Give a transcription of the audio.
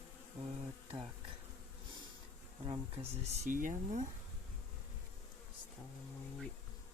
Так. Рамка засіяна. Ставимо її.